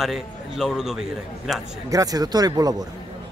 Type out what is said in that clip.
Il loro dovere. Grazie. Grazie dottore e buon lavoro.